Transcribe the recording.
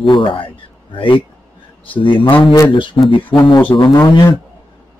Fluoride, right? So the ammonia, there's going to be 4 moles of ammonia.